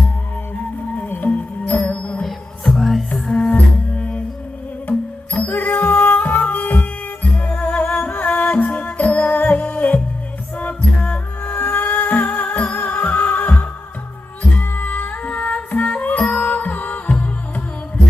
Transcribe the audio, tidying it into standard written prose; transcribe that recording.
ยังสดใส รู้มีเธอที่ไกล สบตา ยามสายลม